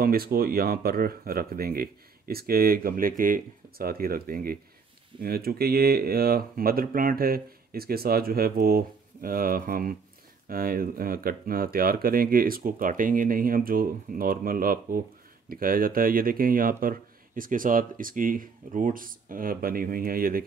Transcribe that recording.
हम इसको यहाँ पर रख देंगे, इसके गमले के साथ ही रख देंगे। चूँकि ये मदर प्लांट है, इसके साथ जो है वो हम कटना तैयार करेंगे, इसको काटेंगे नहीं हम, जो नॉर्मल आपको दिखाया जाता है। ये देखें यहाँ पर इसके साथ इसकी रूट्स बनी हुई हैं, ये देखें।